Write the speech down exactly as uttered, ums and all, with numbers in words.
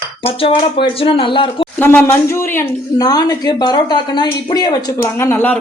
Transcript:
பச்சை வாடை போயிடுச்சுன்னா நல்லாயிருக்கும். நம்ம மஞ்சூரியன் நானுக்கு பரோட்டாக்குன்னா இப்படியே வச்சுக்கலாங்க, நல்லாயிருக்கும்.